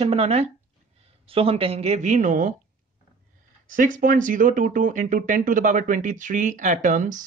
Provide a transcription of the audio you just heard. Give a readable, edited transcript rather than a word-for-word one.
बनाना है। सो हम कहेंगे we know 6.022 into 10 to the power 23 atoms।